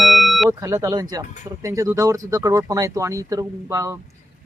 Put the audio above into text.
गवत खाल्ल्यात आलं त्यांच्या, तर त्यांच्या दुधावर सुद्धा कडवटपणा येतो आणि इतर.